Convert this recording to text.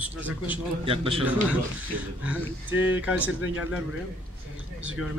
Biraz yaklaşın oğlum. Yaklaşalım. Kayseri'den geldiler buraya. Bizi görmeye.